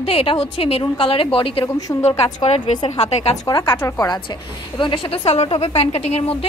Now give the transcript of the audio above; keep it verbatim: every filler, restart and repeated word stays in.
এটা হচ্ছে মেরুন কালারে, বডিতে এরকম সুন্দর কাজ করা, ড্রেসের হাতায় কাজ করা, কাটার করা আছে এবং এটার সাথে সালোয়ার হবে প্যান্ট কাটিং এর মধ্যে।